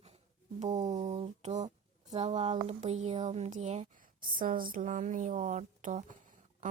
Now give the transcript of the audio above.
Boğuldu. Zavallı bıyığım diye sızlanıyordu.